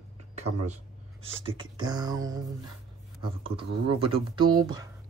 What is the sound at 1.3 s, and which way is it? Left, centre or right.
Speech, centre.